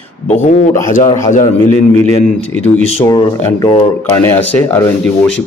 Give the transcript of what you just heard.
Bahut hajar hajar, million million etu Isor entor karne ase, aro enti worship.